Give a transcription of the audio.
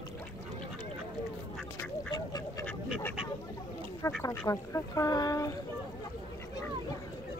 Quack, quack, quack, quack, quack.